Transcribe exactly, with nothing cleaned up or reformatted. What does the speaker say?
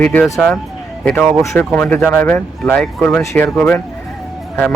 Video চান, এটা অবশ্যই কমেন্টে জানাবেন, লাইক করবেন, শেয়ার করবেন। হ্যাঁ।